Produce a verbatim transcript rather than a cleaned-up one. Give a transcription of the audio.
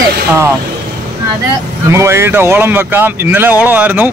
ആ അത് നമുക്ക് വൈകിട്ട് ഓളം വെക്കാം. ഇന്നലെ ഓളമായിരുന്നു.